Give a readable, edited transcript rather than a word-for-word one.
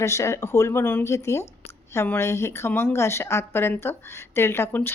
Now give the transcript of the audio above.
अशा होल बनवून घेते, ह्यामुळे हे खमंग अशा आतपर्यंत तेल टाकून.